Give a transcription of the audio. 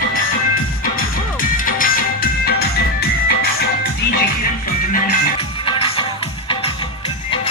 DJ Kiran from the Manipur.